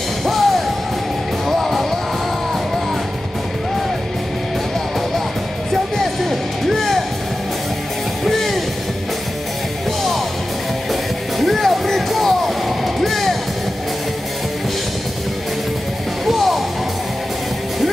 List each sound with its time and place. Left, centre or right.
0.2 s music: centre
5.7 s music: centre
8.3 s music: centre
10.9 s music: centre
16.3 s music: centre